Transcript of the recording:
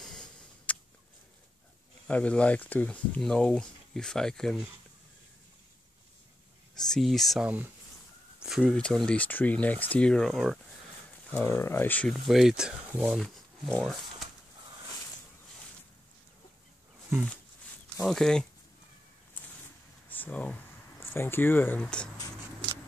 I would like to know if I can see some fruit on this tree next year, or I should wait one more. Okay, so thank you and.